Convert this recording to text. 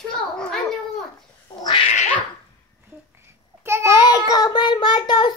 Hey, come.